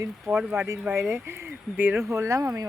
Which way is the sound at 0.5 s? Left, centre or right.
Right.